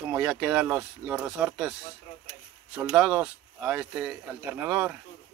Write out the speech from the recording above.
Como ya quedan los resortes soldados a este alternador.